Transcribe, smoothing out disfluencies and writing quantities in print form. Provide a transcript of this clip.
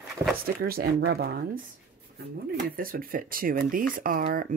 Stickers and rub-ons. I'm wondering if this would fit too. And these are